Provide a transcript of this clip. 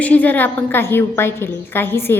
जर आपण काही उपाय केले, काही सेवा.